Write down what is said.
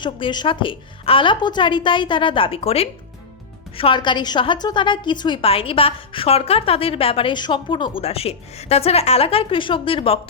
কৃষকদের সাথে আলাপচারিতায় তারা দাবি করেন, সরকারি সাহায্য তারা কিছুই পায়নি বা সরকার তাদের ব্যাপারে সম্পূর্ণ উদাসীন। তাছাড়া এলাকার কৃষকদের বক্তব্য।